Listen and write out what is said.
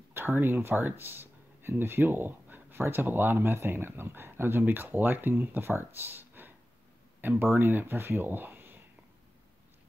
Turning farts into fuel. Farts have a lot of methane in them. I was going to be collecting the farts and burning it for fuel.